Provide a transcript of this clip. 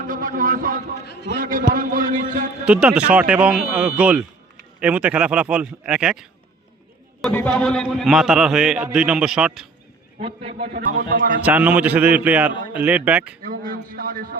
দুর্দান্ত শট এবং গোল। এই মুহূর্তে খেলা ফলাফল 1-1। মা তারার হয়ে 2 নম্বর শট, 4 নম্বর জার্সিদের player late back.